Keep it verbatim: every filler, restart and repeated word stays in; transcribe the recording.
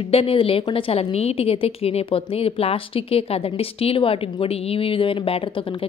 జిడ్డు అనేది లేకుండా చాలా నీట్గా అయితే క్లీన్ అయిపోతుంది. ఇది ప్లాస్టికే కాదండి, స్టీల్ వాటికి కూడా ఈ విధమైన బ్యాటర్తో కనుక.